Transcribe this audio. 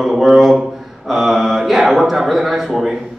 The world. Yeah, it worked out really nice for me.